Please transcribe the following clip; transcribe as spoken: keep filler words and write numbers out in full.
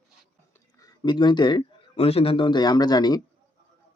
বীজগণিতের অনুসিদ্ধান্ত অনুযায়ী আমরা জানি।